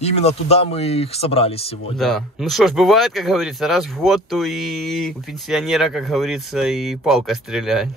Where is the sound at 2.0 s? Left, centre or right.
Centre.